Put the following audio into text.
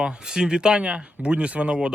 Всім вітання, будні свиновода.